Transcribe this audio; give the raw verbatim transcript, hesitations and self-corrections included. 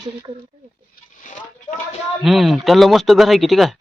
हम्म त्यांना मस्त घर आहे की, ठीक आहे.